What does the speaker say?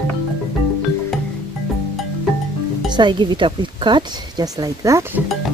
So I give it a quick cut, just like that.